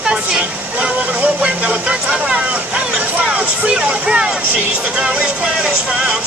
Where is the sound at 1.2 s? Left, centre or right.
Right.